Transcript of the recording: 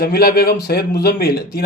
Jamila Begum Syed Muzammil. 3.